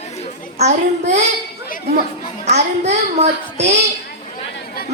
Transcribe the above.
அரும்பு, மொட்டு.